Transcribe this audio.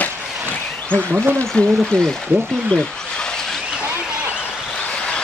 はい、まもなく大時計5分です。